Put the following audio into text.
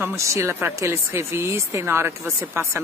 A mochila para que eles revistem na hora que você passa.